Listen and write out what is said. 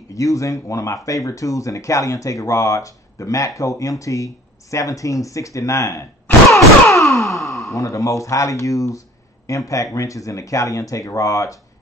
Using one of my favorite tools in the Caliente garage, the Matco MT1769. One of the most highly used impact wrenches in the Caliente garage.